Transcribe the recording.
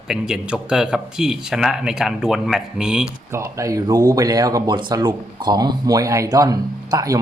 เป็นเหยินโจ๊กเกอร์ครับที่ชนะในการดวลแมตช์นี้ ก็ได้รู้ไปแล้วกับบทสรุปของมวยไอดอลตะยม